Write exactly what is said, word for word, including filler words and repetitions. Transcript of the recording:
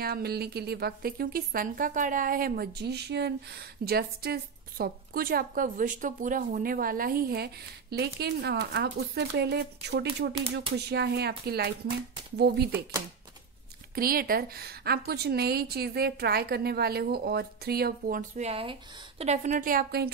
मिलने के लिए वक्त है, क्योंकि सन का कार्ड आया है, मजिशियन, जस्टिस, सब कुछ आपका विश तो पूरा होने वाला ही है, लेकिन आप उससे पहले छोटी छोटी जो खुशियां हैं आपकी लाइफ में वो भी देखें। क्रिएटर, आप कुछ नई चीजें ट्राई करने वाले हो और three of wands भी आया है, तो डेफिनेटली आप कहीं।